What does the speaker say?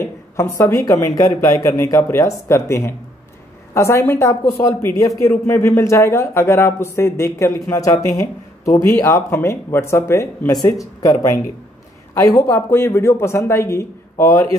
हम सभी कमेंट का रिप्लाई करने का प्रयास करते हैं। असाइनमेंट आपको सॉल्व PDF के रूप में भी मिल जाएगा, अगर आप उससे देखकर लिखना चाहते हैं तो भी आप हमें व्हाट्सएप पे मैसेज कर पाएंगे। I hope आपको ये वीडियो पसंद आएगी और।